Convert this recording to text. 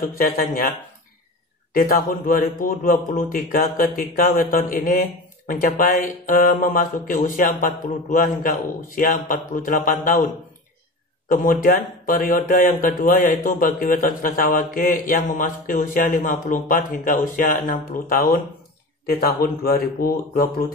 Kesuksesannya di tahun 2023 ketika weton ini mencapai memasuki usia 42 hingga usia 48 tahun. Kemudian periode yang kedua yaitu bagi weton Selasa Wage yang memasuki usia 54 hingga usia 60 tahun di tahun 2023.